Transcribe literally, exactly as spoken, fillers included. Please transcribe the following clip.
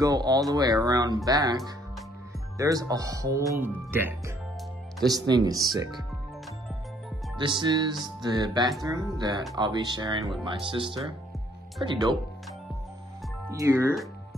Go all the way around back, there's a whole deck. This thing is sick. This is the bathroom that I'll be sharing with my sister. Pretty dope. Yeah.